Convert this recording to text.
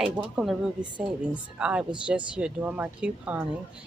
Hey, welcome to Ruby Savings. I was just here doing my couponing.